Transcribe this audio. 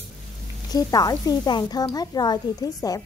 Khi tỏi phi vàng thơm hết rồi thì Thúy sẽ.